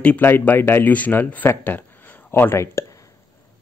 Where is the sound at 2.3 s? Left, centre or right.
Left.